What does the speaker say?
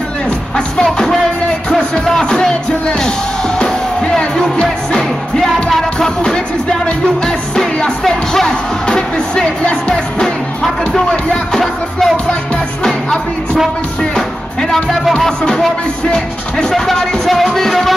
I smoke grade A kush in Los Angeles. Yeah, you can't see. Yeah, I got a couple bitches down in USC. I stay fresh, kick the shit, yes, that's P. I can do it, yeah, chocolate flows like Nestle. I be touring shit, and I'm never on some boring shit. And somebody told me to